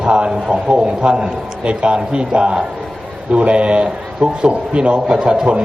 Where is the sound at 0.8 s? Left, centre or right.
Right.